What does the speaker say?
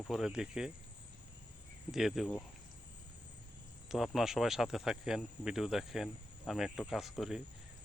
উপরের দিকে দিয়ে দেব। তো আপনারা সবাই সাথে থাকেন, ভিডিও দেখেন, আমি একটু কাজ করি।